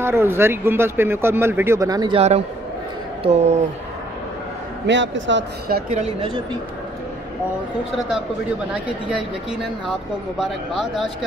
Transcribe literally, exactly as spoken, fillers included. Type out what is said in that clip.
और ज़री गुंबद पे मुकम्मल वीडियो बनाने जा रहा हूँ। तो मैं आपके साथ शाकिर अली नजफ़ी और ख़ूबसूरत आपको वीडियो बना के दिया है। यकीनन आपको मुबारकबाद आज का।